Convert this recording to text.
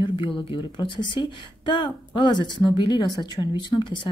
ბიოლოგიური პროცესი და ყველაზე ცნობილი, რასაც ჩვენ ვიცნობთ, ეს.